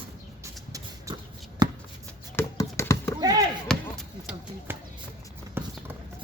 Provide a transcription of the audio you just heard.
Hey! Kitang kita.